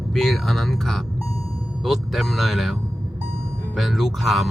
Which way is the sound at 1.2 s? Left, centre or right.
Left.